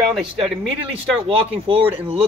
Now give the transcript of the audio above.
They immediately start walking forward and look.